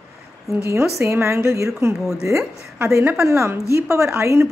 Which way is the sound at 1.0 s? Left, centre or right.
Right.